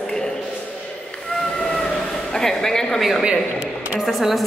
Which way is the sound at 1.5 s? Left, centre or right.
Centre.